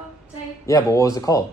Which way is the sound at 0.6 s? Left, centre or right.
Centre.